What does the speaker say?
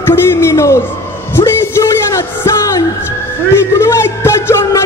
Criminals. Free Julian Assange, the great journalist.